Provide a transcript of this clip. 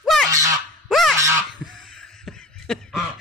What? What?